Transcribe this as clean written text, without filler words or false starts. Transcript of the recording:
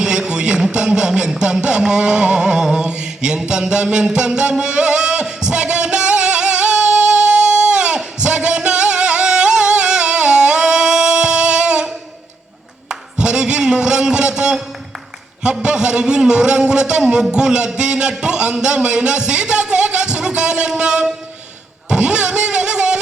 లేకు ఎంతందం ఎంతందమో, ఎంతందం ఎంతందమో సగనా సగనా. హరివిల్లు రంగులతో, హబ్బ హరివిల్లు రంగులతో ముగ్గులద్దినట్టు అందమైన సీతకోక చిలుకలెన్నో పున్నమి వెలుగు.